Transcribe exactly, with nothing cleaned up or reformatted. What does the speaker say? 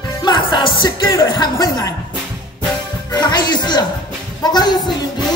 马上设计来陷害我，乜个意思啊？我个意思，兄弟。